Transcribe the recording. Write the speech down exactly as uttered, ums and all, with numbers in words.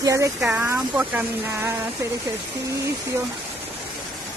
Día de campo, a caminar, a hacer ejercicio.